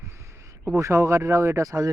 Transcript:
উপসহকারীরাও এটা সাজেস্ট।